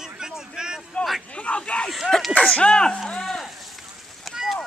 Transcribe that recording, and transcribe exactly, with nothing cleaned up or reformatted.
Come on, Gabe!